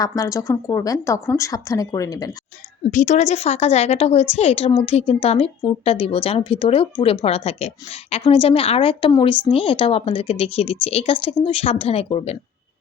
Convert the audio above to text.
আপনারা যখন করবেন তখন সাবধানে করে নেবেন। ভিতরে যে ফাঁকা জায়গাটা হয়েছে এটার মধ্যেই কিন্তু আমি পুরটা দিব, যেন ভিতরেও পুরে ভরা থাকে। এখন এই যে আমি আরও একটা মরিচ নিয়ে এটাও আপনাদেরকে দেখিয়ে দিচ্ছি। এই কাজটা কিন্তু সাবধানে করবেন।